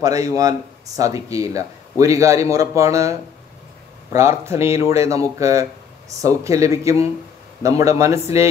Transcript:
പറയുവാൻ സാധിക്കുകയില്ല. ഒരു കാര്യം ഉറപ്പാണ്, പ്രാർത്ഥനയിലൂടെ നമുക്ക് സൗഖ്യം ലഭിക്കും. നമ്മുടെ മനസ്സിലെ.